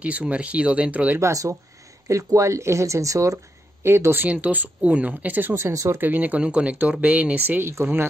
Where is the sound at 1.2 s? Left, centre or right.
Right.